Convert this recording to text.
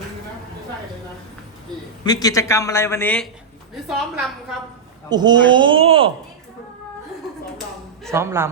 มีกิจกรรมอะไรวันนี้ นี่ซ้อมลำครับ โอ้โห ซ้อมลำ ซ้อมรำ